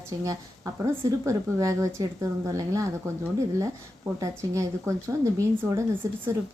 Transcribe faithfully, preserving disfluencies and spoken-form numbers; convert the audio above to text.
அப்புறம் சிறுபருப்பு வேக வச்சு எடுத்துருந்தோம் இல்லைங்களா, அதை கொஞ்சோண்டு இதில் போட்டாச்சுங்க. இது கொஞ்சம் இந்த பீன்ஸோட இந்த சிறு சிறு.